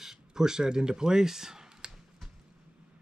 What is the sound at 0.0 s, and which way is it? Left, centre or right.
Speech, centre.